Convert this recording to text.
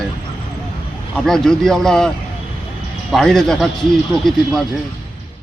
আমরা বাইরে দেখাচ্ছি প্রকৃতির মাঝে।